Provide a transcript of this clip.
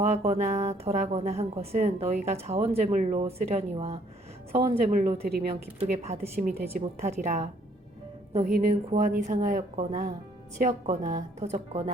더하거나 덜하거나 한 것은 너희가 자원제물로 쓰려니와 서원제물로 드리면 기쁘게 받으심이 되지 못하리라. 너희는 고환이 상하였거나 치였거나 터졌거나.